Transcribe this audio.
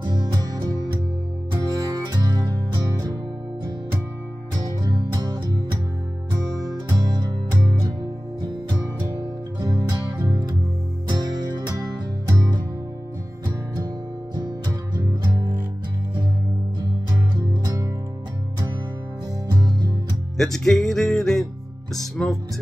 Educated in a small town.